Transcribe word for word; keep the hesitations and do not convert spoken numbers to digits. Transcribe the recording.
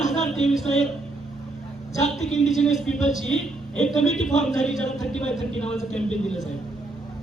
हजार तेवीसला एक जागतिक इंडिजिनियस पीपलची एक कमिटी फॉर्म झाली, ज्याला thirty by thirty नावाचं कॅम्पेन दिलं जाईल.